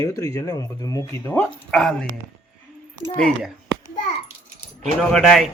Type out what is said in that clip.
ઉતરી જાય, હું બધું મૂકી દઉં હો. હાલે, બે જા, એનો કઢાય.